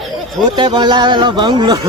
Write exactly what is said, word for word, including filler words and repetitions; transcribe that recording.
ભૂતે બનાવેલો બંગલો.